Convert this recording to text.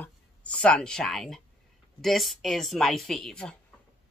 Sunshine. This is my fave.